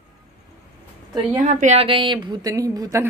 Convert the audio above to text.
तो यहाँ पे आ गए भूतनी भूतना।